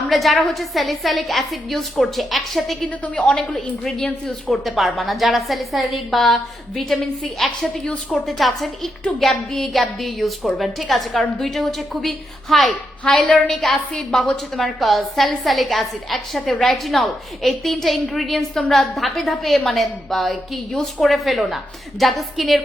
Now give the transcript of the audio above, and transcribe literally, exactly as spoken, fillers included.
আমরা যারা হচ্ছে salicylic acid use করছে, একসাথে কিন্তু তুমি অনেকগুলো ইনগ্রেডিয়েন্টস ইউজ করতে পারবা না। যারা স্যালিসাইলিক বা ভিটামিন সি একসাথে ইউজ করতে চাচ্ছেন, একটু গ্যাপ দিয়ে গ্যাপ দিয়ে ইউজ করবেন, ঠিক আছে? কারণ দুইটা হচ্ছে খুবই high, hyaluronic acid বা হচ্ছে তোমার স্যালিসাইলিক অ্যাসিড একসাথে রেটিনল, এই তিনটা ইনগ্রেডিয়েন্টস তোমরা ধাপে ধাপে মানে কি ইউজ করে ফেলো না, যাতে স্কিনের।